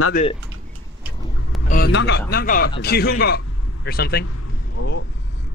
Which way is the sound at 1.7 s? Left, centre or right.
Left.